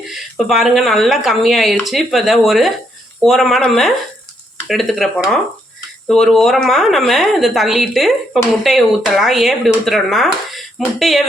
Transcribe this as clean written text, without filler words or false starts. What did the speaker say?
இப்போ பாருங்கள், நல்லா கம்மியாயிருச்சு. இப்போ இதை ஒரு ஓரமாக நம்ம எடுத்துக்கிற போகிறோம். ஒரு ஓரமாக நம்ம இதை தள்ளிட்டு இப்போ முட்டையை ஊற்றலாம். ஏன் இப்படி ஊற்றுறோம்னா முட்டையை